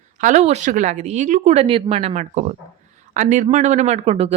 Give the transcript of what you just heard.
ಹಲವು ವರ್ಷಗಳಾಗಿದೆ. ಈಗಲೂ ಕೂಡ ನಿರ್ಮಾಣ ಮಾಡ್ಕೋಬೋದು. ಆ ನಿರ್ಮಾಣವನ್ನು ಮಾಡಿಕೊಂಡು.